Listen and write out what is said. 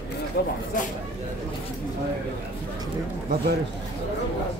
طبعا صح. ما بعرف.